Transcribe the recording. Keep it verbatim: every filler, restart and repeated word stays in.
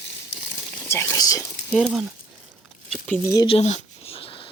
Це якась вирвана чи під'їджена.